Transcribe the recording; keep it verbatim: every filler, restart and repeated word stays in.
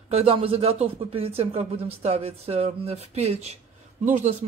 Когда мы заготовку перед тем, как будем ставить в печь, нужно